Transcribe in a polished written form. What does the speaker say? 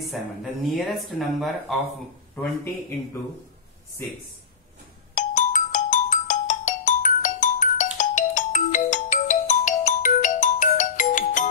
7. The nearest number of 20 into 6.